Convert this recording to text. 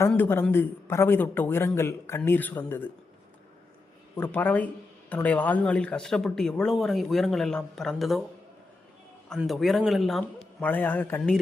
பறந்து பறந்து பறவை தொட்ட உயரங்கள் கண்ணீர் சுரந்தது. ஒரு பறவை தன்னுடைய வாழ்நாளில் கஷ்டப்பட்டு எவ்வளோ உயரங்கள் எல்லாம் பறந்ததோ அந்த உயரங்கள் எல்லாம் மழையாக கண்ணீர்.